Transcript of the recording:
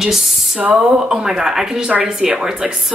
Just so, oh my god, I can just already see it where it's like so